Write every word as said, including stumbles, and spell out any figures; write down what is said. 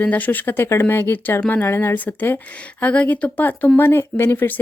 ಶುಷ್ಕತೆ ಕಡಿಮೆ ಆಗಿ ಚರ್ಮ ನಳನಳಿಸುತ್ತೆ. ಹಾಗಾಗಿ ತುಪ್ಪ ತುಂಬಾ ಬೆನಿಫಿಟ್ಸ್.